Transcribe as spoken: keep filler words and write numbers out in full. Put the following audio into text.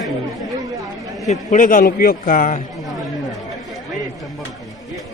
ते पुढे जाऊन उपयोग काय?